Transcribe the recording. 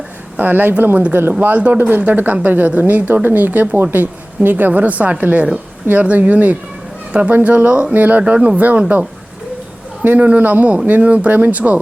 లైఫ్లో ముందుకెళ్ళు. వాళ్ళతోటి వీళ్ళతోటి కంపేర్ చేయొద్దు. నీతోటి నీకే పోటీ, నీకెవరు సాటి లేరు. You are the unique. ప్రపంచంలో నీలాంటి నువ్వే ఉంటావు. నిన్ను నువ్వు నమ్ము, నిన్ను నువ్వు ప్రేమించుకో.